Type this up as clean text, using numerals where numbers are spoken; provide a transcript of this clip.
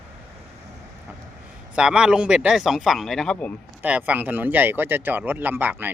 สามารถลงเบ็ดได้สองฝั่งเลยนะครับผม แต่ฝั่งถนนใหญ่ก็จะจอดรถลำบากหน่อย